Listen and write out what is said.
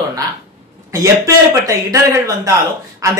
எப்பேற்பட்ட இடர்கள் வந்தாலும் அந்த